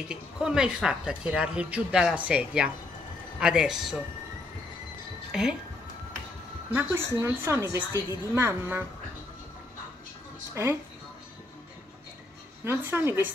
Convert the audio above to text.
Come hai fatto a tirarli giù dalla sedia adesso? Eh? Ma questi non sono i vestiti di mamma? Eh? Non sono i vestiti.